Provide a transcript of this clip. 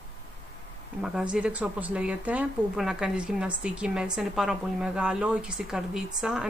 Μαγαζί, δεν ξέρω πώς λέγεται, που μπορεί να κάνεις γυμναστική μέσα, είναι πάρα πολύ μεγάλο, εκεί στην Καρδίτσα.